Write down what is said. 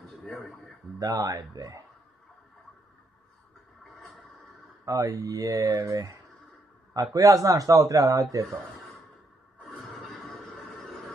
Engineering here. Daj be. Aj jebe. Ako ja znam šta ovo treba raditi, je to.